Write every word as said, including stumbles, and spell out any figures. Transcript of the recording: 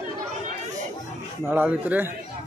ମେଳା ଭିତରେ।